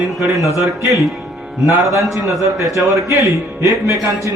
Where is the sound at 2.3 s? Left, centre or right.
Right.